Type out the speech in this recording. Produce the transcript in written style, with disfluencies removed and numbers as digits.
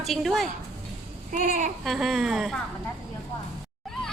จริงด้วย ฮ่าฮ่า ฝากมันน่าจะเยอะกว่า